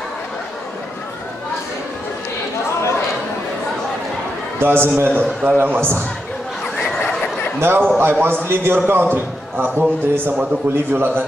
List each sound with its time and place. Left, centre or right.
4.6 s a man's voice: right
7.6 s a man's voice: right